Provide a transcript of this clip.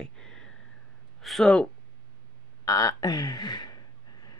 So,